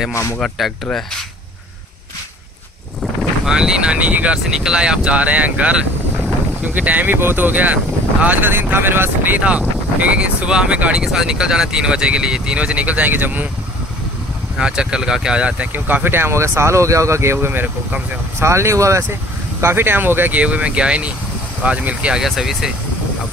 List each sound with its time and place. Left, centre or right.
0.1 s speech: left
0.4 s speech: centre
3.4 s speech: centre
14.6 s speech: centre
15.7 s speech: right
22.2 s speech: centre